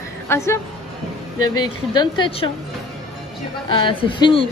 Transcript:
Ah ça, il y avait écrit Don't touch. Hein. Ah, c'est fini.